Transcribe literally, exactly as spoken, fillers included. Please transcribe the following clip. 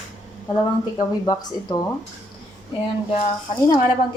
Dalawang takeaway box ito. And uh, kanina nga nabanggit